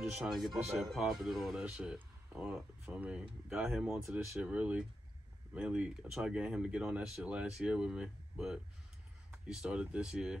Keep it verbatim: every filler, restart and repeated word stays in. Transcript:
Just trying to get this shit popping and all that shit. Uh, for me, got him onto this shit really. Mainly, I tried getting him to get on that shit last year with me, but he started this year.